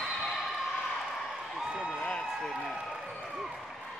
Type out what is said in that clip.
Get some of that, Sydney.